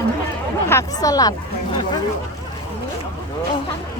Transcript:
ผักสลัด